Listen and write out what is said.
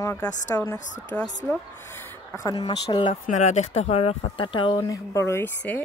আমার গাছটা অনেক ছোট আছলো, এখন মাশাআল্লাহ আপনারা দেখতা পাররা পাতাটাও অনেক বড় অইছে।